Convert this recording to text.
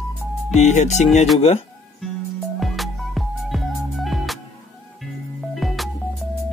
Di heatsinknya juga.